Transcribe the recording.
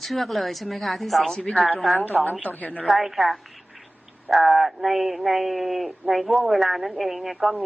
เชือกเลยใช่ไหมคะที่เสียชีวิตอยู่ตรงนั้นตรงน้ำตกเหวนรก ใช่ค่ะ ในห่วงเวลานั้นเองเนี่ยก็